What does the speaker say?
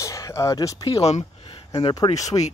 Just peel them, and they're pretty sweet.